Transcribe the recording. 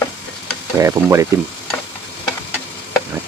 แต่ผมบ่ได้ซิม